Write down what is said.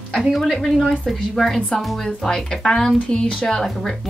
I think it would look really nice though, because you wear it in summer with like a band t-shirt, like a ripped